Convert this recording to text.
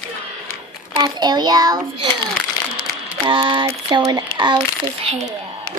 That's Ariel's. That's someone else's hair.